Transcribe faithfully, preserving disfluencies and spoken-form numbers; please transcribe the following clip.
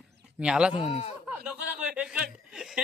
मी आलाच मनीष.